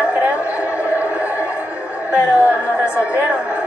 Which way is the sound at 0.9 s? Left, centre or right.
Right.